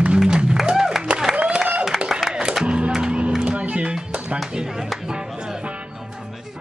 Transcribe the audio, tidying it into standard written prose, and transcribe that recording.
Thank you. Thank you.